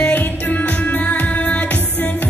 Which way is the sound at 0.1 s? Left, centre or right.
Left.